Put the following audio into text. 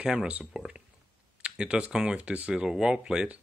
camera support. It does come with this little wall plate.